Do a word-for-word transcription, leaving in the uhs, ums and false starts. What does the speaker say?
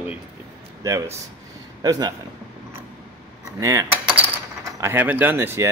That was, that was nothing. Now, I haven't done this yet.